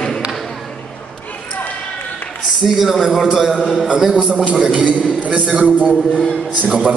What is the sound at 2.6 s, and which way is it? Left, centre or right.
Speech, centre.